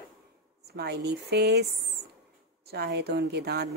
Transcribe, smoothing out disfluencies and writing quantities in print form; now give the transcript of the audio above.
Smiley face, चाहे तो उनके दांत।